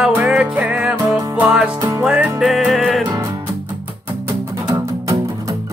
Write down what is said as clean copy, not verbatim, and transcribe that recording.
Wear camouflage to blend in.